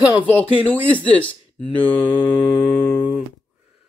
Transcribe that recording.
Kind of volcano is this? No.